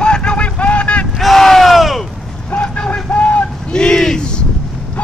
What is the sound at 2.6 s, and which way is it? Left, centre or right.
Vehicle, left.